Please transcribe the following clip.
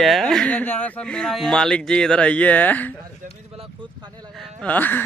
मालिक जी इधर आइए है। जमीन वाला खुद खाने लगा है।